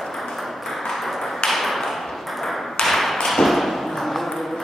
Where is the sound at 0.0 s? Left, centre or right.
Centre.